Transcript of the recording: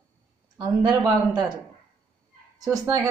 అందరూ బాగుంటారు. చూస్తున్నా.